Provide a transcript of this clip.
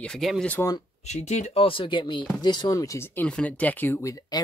For getting me this one. She did also get me this one, which is Infinite Deku with